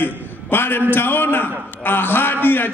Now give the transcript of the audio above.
Pale mtaona ahadi ya.